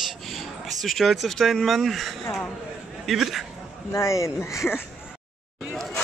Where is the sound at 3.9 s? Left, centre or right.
Left.